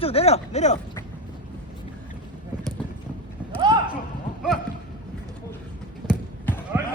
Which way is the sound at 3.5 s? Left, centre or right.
Centre.